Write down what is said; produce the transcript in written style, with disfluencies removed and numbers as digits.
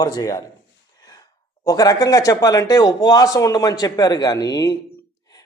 చేయాలి. ఒక రకంగా చెప్పాలంటే ఉపవాసం ఉండమని చెప్పారు, కానీ